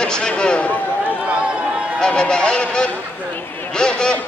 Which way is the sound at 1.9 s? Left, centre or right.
Centre.